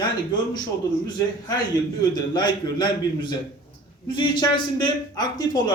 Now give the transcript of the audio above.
Yani görmüş olduğunuz müze her yıl bir ödüle layık görülen bir müze. Müze içerisinde aktif olarak